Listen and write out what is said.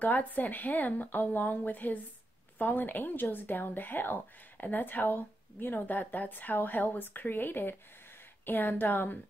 God sent him along with his fallen angels down to hell. And that's how, you know, that's how hell was created. And